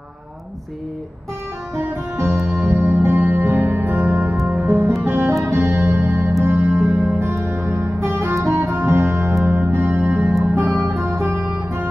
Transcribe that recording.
ม สี่